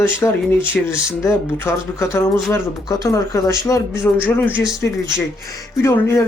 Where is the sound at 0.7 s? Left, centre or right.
Centre.